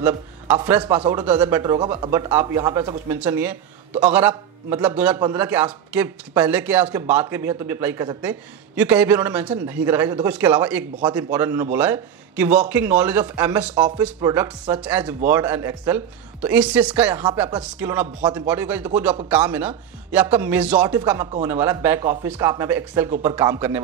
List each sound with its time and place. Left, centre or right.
0.8 s a man's voice: centre
3.1 s a man's voice: centre